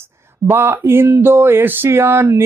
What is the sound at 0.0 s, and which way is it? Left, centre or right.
Speech, right.